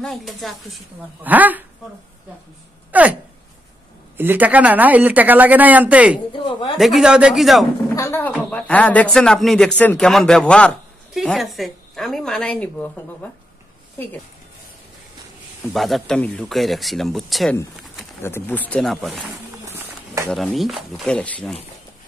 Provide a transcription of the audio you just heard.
না, এগুলো যা খুশি তোমার করো। হ্যাঁ, করো যা খুশি। এই এলে টাকা না, না এলে টাকা লাগে নাই আনতে। দেখি যাও, দেখি যাও। হ্যাঁ দেখছেন, আপনি দেখছেন কেমন ব্যবহার। ঠিক আছে, আমি মানাই নিব এখন বাবা, ঠিক আছে। বাজারটা আমি লুকাই রাখছিলাম বুঝছেন, যাতে বুঝতে না পারে। বাজার আমি লুকাই রাখছিলাম।